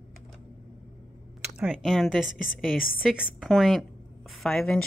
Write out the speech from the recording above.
All right, and this is a 6.5 inch